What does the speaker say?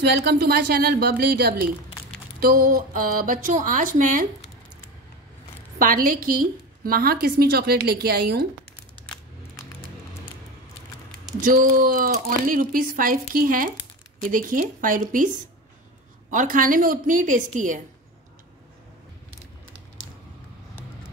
Welcome to my channel Bubbly Dubbly. तो बच्चों, आज मैं पार्ले की महाकिस्मी चॉकलेट लेके आई हूँ जो ओनली ₹5 की है। ये देखिए 5 रुपीज़, और खाने में उतनी ही टेस्टी है।